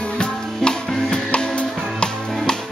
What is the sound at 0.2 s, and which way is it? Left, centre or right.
Music, centre.